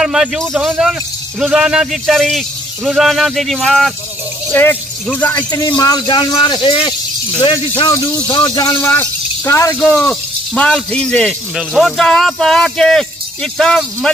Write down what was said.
موجود ہوندن۔ روزانہ دی تاریخ، روزانہ دی ݙیہاڑ، ایک روزہ اتنی مال جانور ہے، 150، 200 جانور کارگو مال تھیندے۔ بالکل۔ خود آپ آ کے اتھاں۔